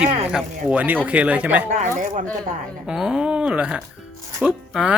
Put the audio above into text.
ชิมนะครับโอ้อันนี้โอเคเลยใช่ไหม ได้แล้ววันก็ได้นะ อ๋อเหรอฮะปุ๊บ